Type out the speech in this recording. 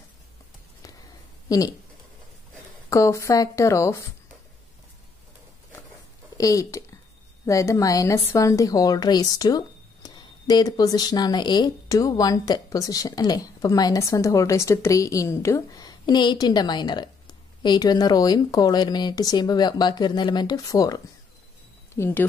ഇനി cofactor of 8, അതായത് -1 the whole raise to, ഇത് ഏത് പൊസിഷനാണ്? A 2 1 position അല്ലേ? അപ്പം -1 the whole raise to 3 into, ഇനി 8-ന്റെ മൈനർ 8 വന്ന റോയും കോളം എലിമിനേറ്റ് ചെയ്യുമ്പോൾ ബാക്കി വരുന്ന എലിമെന്റ് 4 ഇൻറ്റു.